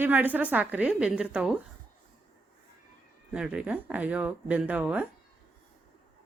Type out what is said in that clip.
ಮಾಡಿಸ್ರೆ ಸಾಕ್ರಿ, ಬೆಂದಿರ್ತಾವು. ನೋಡ್ರಿ, ಈಗ ಆಗ್ಯಾವ, ಬೆಂದವ.